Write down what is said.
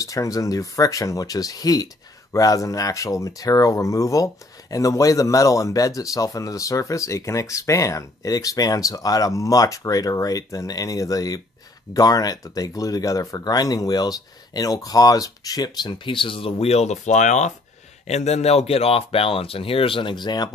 Turns into friction, which is heat, rather than actual material removal. And the way the metal embeds itself into the surface, it can expand. It expands at a much greater rate than any of the garnet that they glue together for grinding wheels, and it will cause chips and pieces of the wheel to fly off, and then they'll get off balance. And here's an example.